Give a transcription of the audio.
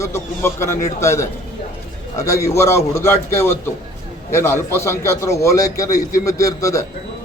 ಇವತ್ತು ಕುಮ್ಮಕ್ಕನ್ನು ನೀಡ್ತಾ ಇದೆ. ಹಾಗಾಗಿ ಇವರ ಹುಡುಗಾಟಿಕೆ ಇವತ್ತು ಏನು ಅಲ್ಪಸಂಖ್ಯಾತರ ಓಲೈಕೆ ಇತಿಮಿತಿ ಇರ್ತದೆ.